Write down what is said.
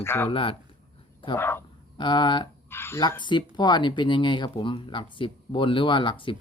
โคราช ครับ หลักสิบพ่อนี่เป็นยังไงครับผม หลักสิบบนหรือว่าหลักสิบ